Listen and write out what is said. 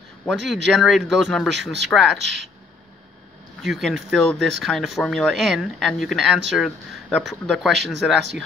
Once you've generated those numbers from scratch, you can fill this kind of formula in, and you can answer the questions that ask you